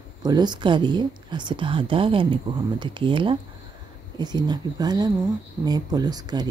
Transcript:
පොළොස් කරිය රසට හදාගන්නේ කොහොමද කියලා. ඉතින් අපි බලමු මේ පොළොස් කරිය.